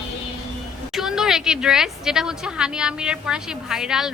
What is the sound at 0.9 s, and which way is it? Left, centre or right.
A woman's voice, centre.